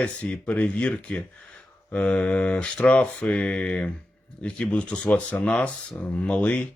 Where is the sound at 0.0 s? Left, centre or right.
Left.